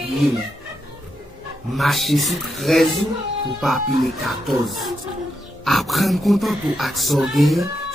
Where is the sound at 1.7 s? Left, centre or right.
Centre.